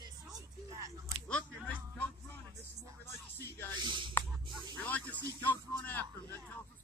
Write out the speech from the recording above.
Look, you're making Coach run, and this is what we like to see, guys. We like to see Coach run after him. That tells us.